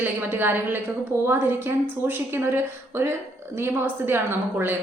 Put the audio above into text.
മറ്റു കാര്യങ്ങളിലേക്കൊക്കെ പോവാതിരിക്കാൻ സൂക്ഷിക്കുന്ന ഒരു നിയമവസ്ഥിതിയാണ് നമുക്കുള്ളത്.